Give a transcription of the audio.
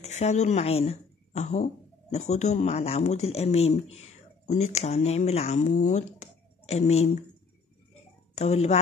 ارتفاع دول معانا اهو، ناخدهم مع العمود الامامي ونطلع نعمل عمود امامي. طب اللي بعد.